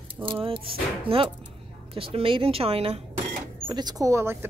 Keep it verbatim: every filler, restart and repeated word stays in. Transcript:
Let's, nope, just a made in China. But it's cool. I like the